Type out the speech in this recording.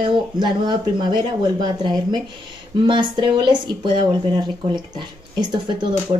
La nueva primavera vuelva a traerme más tréboles y pueda volver a recolectar. Esto fue todo por